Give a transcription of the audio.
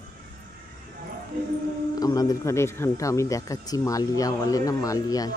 আপনাদের ঘরে এখানটা আমি দেখাচ্ছি, মালিয়া বলে না, মালিয়ায়।